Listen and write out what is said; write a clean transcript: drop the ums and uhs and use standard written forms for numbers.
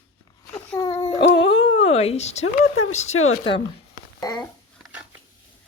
Ой, що там, що там?